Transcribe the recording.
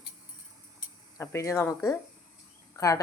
അപ്പം ഇനി നമുക്ക് കട.